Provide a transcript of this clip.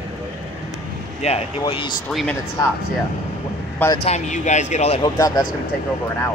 Yeah, well, he's 3 minutes tops, yeah. By the time you guys get all that hooked up, that's going to take over an hour.